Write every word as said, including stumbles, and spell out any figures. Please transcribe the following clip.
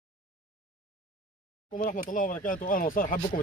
ورحمة الله وبركاته، أهلا وسهلا بكم.